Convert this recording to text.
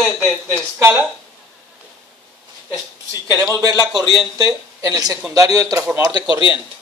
De escala es si queremos ver la corriente en el secundario del transformador de corriente.